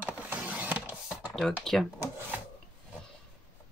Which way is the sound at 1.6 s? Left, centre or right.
Centre.